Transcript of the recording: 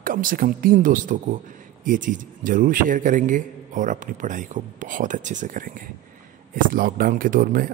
कम से कम 3 दोस्तों को ये चीज़ ज़रूर शेयर करेंगे और अपनी पढ़ाई को बहुत अच्छे से करेंगे। इस लॉकडाउन के दौर में।